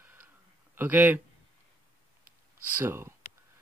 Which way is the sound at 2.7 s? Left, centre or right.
Right.